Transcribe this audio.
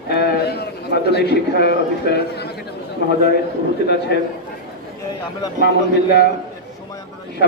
মাধ্যমিক শিক্ষা অফিসার মহোদয় উপস্থিত আছেন, মামুন বিল্লাহ।